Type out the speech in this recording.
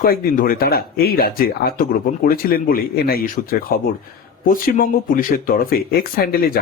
কয়েকদিন ধরে তারা এই রাজ্যে আত্মগোপন করেছিলেন বলে এনআইএ সূত্রে খবর। পশ্চিমবঙ্গ পুলিশের তরফে এক্স হ্যান্ডেলে।